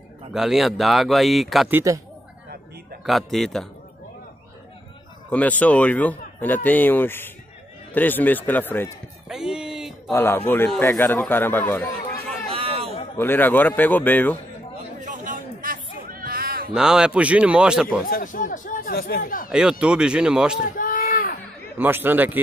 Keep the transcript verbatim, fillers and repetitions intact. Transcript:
Galinha d'água e catita? Catita. Catita. Começou hoje, viu? Ainda tem uns três meses pela frente. Olha lá, o goleiro, pegada do caramba agora. O goleiro agora pegou bem, viu? Não, é pro Júnior Mostra, pô. É YouTube, Júnior Mostra. Mostrando aqui.